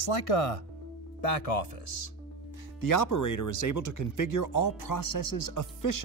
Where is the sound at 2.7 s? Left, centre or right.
Left.